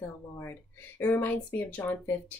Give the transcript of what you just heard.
the Lord. It reminds me of John 15.